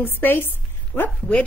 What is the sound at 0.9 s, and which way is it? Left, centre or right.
Speech, left.